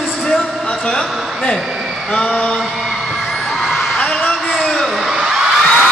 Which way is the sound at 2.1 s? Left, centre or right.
Left.